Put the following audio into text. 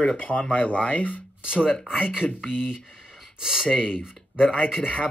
Upon my life so that I could be saved, that I could have